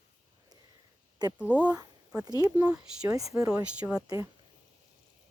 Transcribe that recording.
Тепло, потрібно щось вирощувати.